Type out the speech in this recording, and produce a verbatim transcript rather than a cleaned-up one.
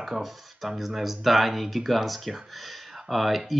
Там, не знаю, зданий гигантских. И